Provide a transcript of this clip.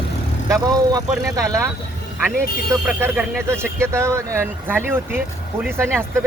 दबाव वापरण्यात आला. अनेक तिथं प्रकार घडण्याची शक्यता झाली होती. पोलिसांनी हस्तक्षेप.